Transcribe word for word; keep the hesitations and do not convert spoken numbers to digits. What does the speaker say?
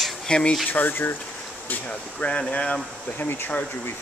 Hemi Charger. We have the Grand Am, the Hemi Charger. We've